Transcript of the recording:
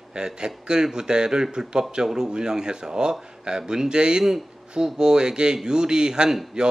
댓글 부대를 불법적으로 운영해서 문재인 후보에게 유리한